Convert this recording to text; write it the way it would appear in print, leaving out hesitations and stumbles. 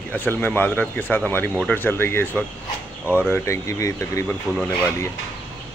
असल में माजरत के साथ हमारी मोटर चल रही है इस वक्त और टैंकी भी तकरीबन फुल होने वाली है।